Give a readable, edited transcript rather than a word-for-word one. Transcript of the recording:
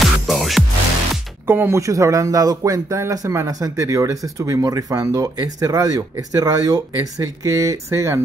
Como muchos habrán dado cuenta, en las semanas anteriores estuvimos rifando este radio. Este radio es el que se ganó.